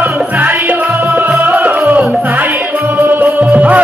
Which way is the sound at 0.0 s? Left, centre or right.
Right.